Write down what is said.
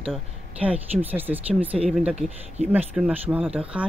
Tək kimsəsiz, kiminsə evində məskunlaşmalıdır. Xahiş.